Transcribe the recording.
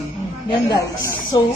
Yan guys. So,